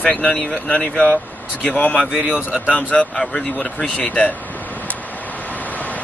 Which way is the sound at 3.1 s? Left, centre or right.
Centre.